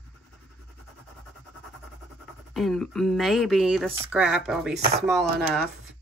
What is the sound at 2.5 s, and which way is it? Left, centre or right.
Speech, centre.